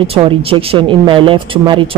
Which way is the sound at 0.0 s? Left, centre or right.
Right.